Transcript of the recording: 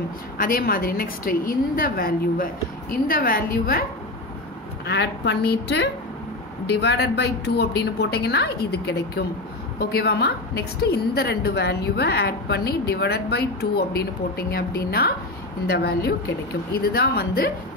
அதே மாதிரி நெக்ஸ்ட் இந்த வேல்யூவை ஆட் பண்ணிட்டு டிவைடட் பை 2 அப்படின்னு போட்டிங்கன்னா இது கிடைக்கும். ஓகேவாமா? நெக்ஸ்ட் இந்த ரெண்டு வேல்யூவை ஆட் பண்ணி டிவைடட் பை 2 அப்படின்னு போட்டிங்க அப்படின்னா இந்த வேல்யூ கிடைக்கும். இதுதான் வந்து.